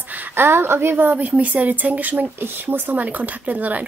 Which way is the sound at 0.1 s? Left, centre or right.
Right.